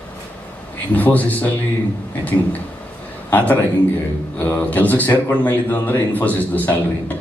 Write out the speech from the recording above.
ಇನ್ಫೋಸಿಸಲ್ಲಿ I think ಆ ಥರ ಹಿಂಗೆ ಕೆಲಸಕ್ಕೆ ಸೇರ್ಕೊಂಡ ಮೇಲಿದ್ದು ಅಂದರೆ ಇನ್ಫೋಸಿಸ್ದು ಸ್ಯಾಲ್ರಿ.